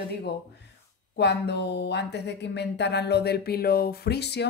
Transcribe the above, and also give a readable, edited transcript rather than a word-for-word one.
Digo, cuando antes de que inventaran lo del pilo frisio,